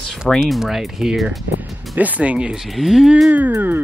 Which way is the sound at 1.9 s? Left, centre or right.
Right.